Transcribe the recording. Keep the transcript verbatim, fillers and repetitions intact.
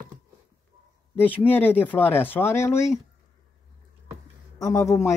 Deci miere de floarea soarelui. Am avut mai